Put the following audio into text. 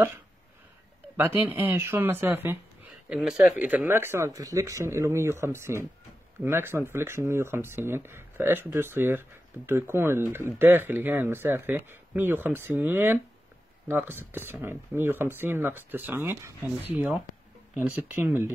بعدين ايش شو المسافة؟ المسافة إذا ال maximum deflection له 150، ال maximum deflection 150، فايش بده يصير؟ بده يكون الداخلي هاي المسافة 150 ناقص 90، 150 ناقص 90 يعني zero، يعني 60 ملي.